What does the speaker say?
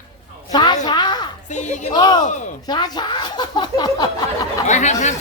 ช้าช้า 4 กิโล โอ้ช้าช้า ไปห้ามห้าม